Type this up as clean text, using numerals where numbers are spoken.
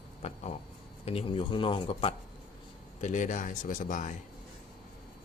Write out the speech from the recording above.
ปัดออก อันนี้ผมอยู่ข้างนอกผมก็ปัด ไปเรื่อยได้สบายๆ